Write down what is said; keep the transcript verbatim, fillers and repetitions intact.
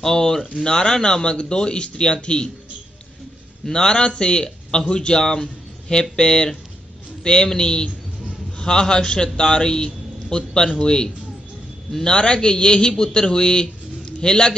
और नारा नामक दो स्त्रियां थीं। नारा से अहुज्जाम, हेपेर, तेमनी, हाहशतारी उत्पन्न हुए। नारा के ये ही पुत्र हुए। हेला।